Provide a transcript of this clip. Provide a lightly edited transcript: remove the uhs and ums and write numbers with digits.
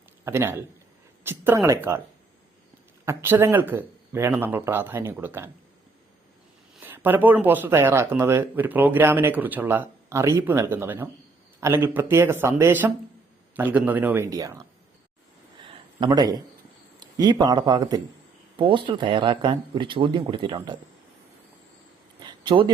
അതിനാൽ ചിത്രങ്ങളെക്കാൾ അക്ഷരങ്ങൾക്ക് വേണം നമ്മൾ പ്രാധാന്യം കൊടുക്കാൻ. പലപ്പോഴും പോസ്റ്റർ തയ്യാറാക്കുന്നത് ഒരു പ്രോഗ്രാമിനെ കുറിച്ചുള്ള അറിയിപ്പ് നൽകുന്നതിനോ അല്ലെങ്കിൽ പ്രത്യേക സന്ദേശം നൽകുന്നതിനോ വേണ്ടിയാണ്. നമ്മുടെ ഈ പാഠഭാഗത്തിൽ പോസ്റ്റർ തയ്യാറാക്കാൻ ഒരു ചോദ്യം കൊടുത്തിട്ടുണ്ട്. ചോദ്യം.